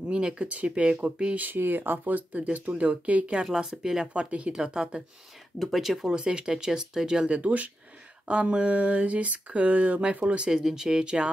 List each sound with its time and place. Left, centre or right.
0.1 s speech: right
1.4 s speech: right
3.5 s speech: centre
4.1 s speech: right
5.6 s speech: centre